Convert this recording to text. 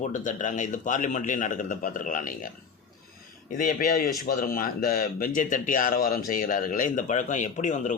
போட்டு தட்டுறாங்க. இது பார்லிமெண்ட்லேயும் நடக்கிறத பார்த்துருக்கலாம் நீங்கள். இதை எப்பயாவது யோசிச்சு பார்த்துருக்குமா? இந்த பெஞ்சை தட்டி ஆரவாரம் செய்கிறார்களே, இந்த பழக்கம் எப்படி வந்துடும்?